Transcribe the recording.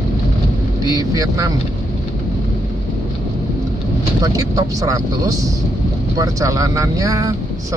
Di Vietnam. Bagi top 100, perjalanannya.